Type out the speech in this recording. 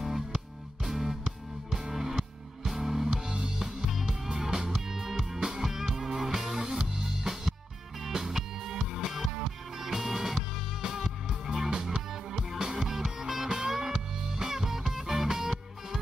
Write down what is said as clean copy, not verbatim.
(no speech)